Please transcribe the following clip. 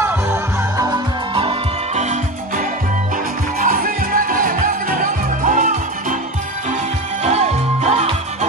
I see you back there, back in the corner.